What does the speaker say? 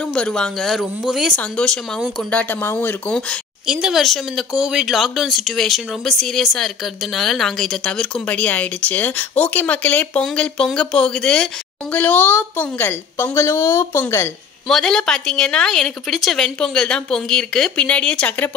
வருவாங்க. ரொம்பவே சந்தோஷமாகவும் கொண்டாட்டமாகவும் இருக்கும். இந்த வருஷம் இந்த Covid lockdown situation ரொம்ப சீரியஸாக இருக்கிறதுனால நாங்கள் இதை தவிர்க்கும்படி ஆயிடுச்சு. ஓகே மக்களே, பொங்கல் பொங்க போகுது. பொங்கலோ பொங்கல், பொங்கலோ பொங்கல். முதல்ல பார்த்தீங்கன்னா எனக்கு பிடிச்ச வெண்பொங்கல் தான் பொங்கியிருக்கு. பின்னாடியே சக்கரை.